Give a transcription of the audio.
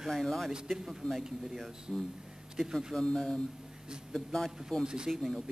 Playing live, it's different from making videos. It's different from the live performance this evening will be.